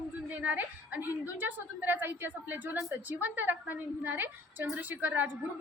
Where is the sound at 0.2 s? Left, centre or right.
Centre.